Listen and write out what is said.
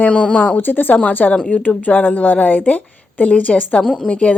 మేము మా ఉచిత సమాచారం యూట్యూబ్ ఛానల్ ద్వారా అయితే తెలియజేస్తాము. మీకు.